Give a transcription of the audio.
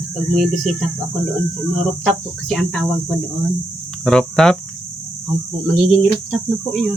Pag may bisita po ako doon sa ano, rooftop po kasi ang tawag ko doon. Rooftop? Opo, magiging rooftop na po yun.